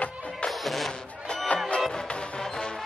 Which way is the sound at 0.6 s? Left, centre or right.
Centre.